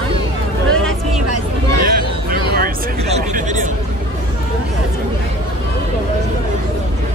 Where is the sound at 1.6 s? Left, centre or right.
Right.